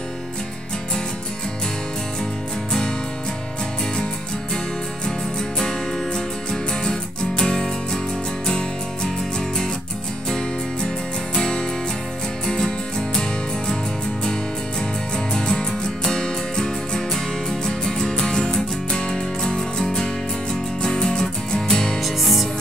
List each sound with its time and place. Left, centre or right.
5.6 s music: centre
11.3 s music: centre
15.1 s music: centre
22.0 s music: centre